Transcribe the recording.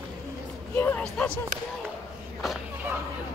You are such a silly.